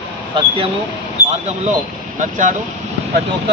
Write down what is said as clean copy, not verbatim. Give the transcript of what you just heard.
సత్యము మార్గంలో నడిచాడు. ప్రతి ఒక్కరు.